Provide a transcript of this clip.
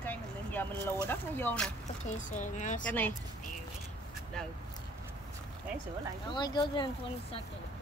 Cây mình giờ mình lùa đất nó vô nè. Okay, so now Cái này. Ừ. Để sửa lại. It only goes in 20 seconds.